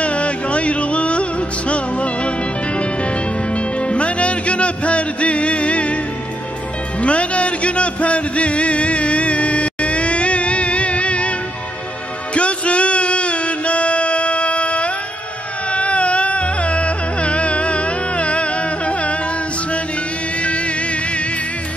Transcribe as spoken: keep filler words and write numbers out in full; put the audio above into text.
Ayrılık salar. Mən hər gün öpərdim, mən hər gün öpərdim gözünə seni.